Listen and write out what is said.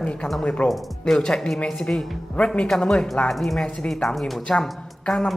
K50 Pro đều chạy Dimensity. Redmi K50 là Dimensity 8100, K50.